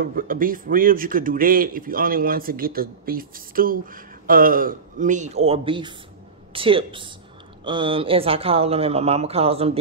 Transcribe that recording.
the beef ribs, you could do that. If you only want to get the beef stew meat or beef tips, as I call them and my mama calls them.